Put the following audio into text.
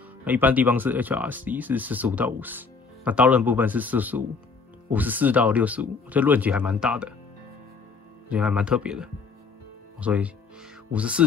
那一般地方是 HRC 是45到50，那刀刃部分是45、54到65，这论据还蛮大的，也还蛮特别的。所以54。